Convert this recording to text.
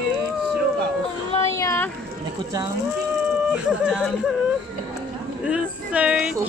엄마야. 猫ちゃん。猫ちゃん。 This is so